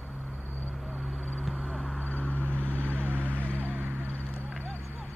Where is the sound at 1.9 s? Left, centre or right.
Left.